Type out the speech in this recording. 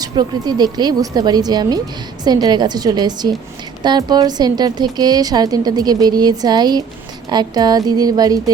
প্রকৃতি দেখলেই বুঝতে পারি যে আমি সেন্টারের কাছে চলে এসেছি। তারপর সেন্টার থেকে 3:30টার দিকে বেরিয়ে যাই একটা দিদির বাড়িতে।